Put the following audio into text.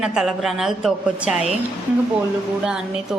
నా తల ప్రాణాలు తోకొచ్చాయి. ఇంకా బోళ్ళు కూడా అన్నీ.